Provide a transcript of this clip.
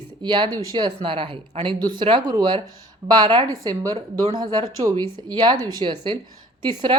या दिवशी असणार आहे आणि दुसरा गुरुवार 12 डिसेंबर 2024 या दिवशी असेल. तिसरा.